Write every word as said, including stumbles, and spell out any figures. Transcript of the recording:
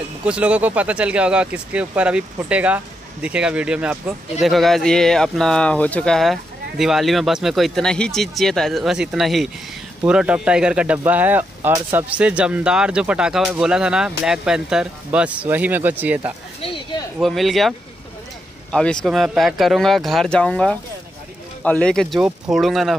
कुछ लोगों को पता चल गया होगा किसके ऊपर अभी फूटेगा, दिखेगा वीडियो में आपको। ये देखो गाइस, ये अपना हो चुका है दिवाली में। बस मेरे को इतना ही चीज़ चाहिए था, बस इतना ही। पूरा टॉप टाइगर का डब्बा है और सबसे जमदार जो पटाखा मैं बोला था ना, ब्लैक पैंथर, बस वही मेरे को चाहिए था, वो मिल गया। अब इसको मैं पैक करूँगा, घर जाऊँगा और लेके जो फोड़ूंगा ना।